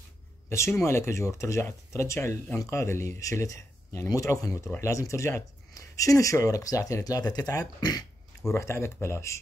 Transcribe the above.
بس شنو مالك أجور؟ ترجع الإنقاذ اللي شلتها، يعني مو تعوفهن وتروح، لازم ترجع. شنو شعورك بساعتين ثلاثة تتعب ويروح تعبك بلاش؟